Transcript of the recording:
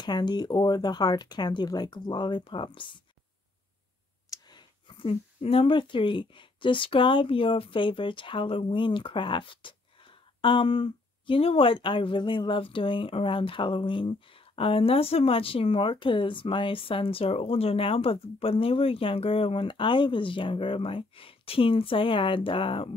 candy or the hard candy like lollipops. Number 3, describe your favorite Halloween craft. You know what I really love doing around Halloween? Not so much anymore because my sons are older now, but when they were younger and when I was younger, my teens, I had